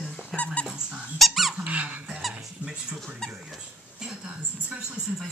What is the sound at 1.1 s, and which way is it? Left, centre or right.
Speech, centre.